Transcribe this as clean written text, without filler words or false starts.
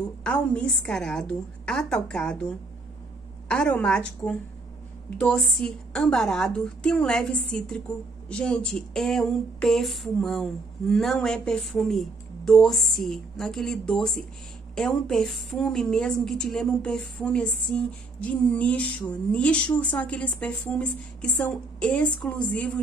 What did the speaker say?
Almiscarado, atalcado, aromático, doce, ambarado, tem um leve cítrico. Gente, é um perfumão, não é perfume doce, não é aquele doce, é um perfume mesmo que te lembra um perfume assim de nicho. Nicho são aqueles perfumes que são exclusivos.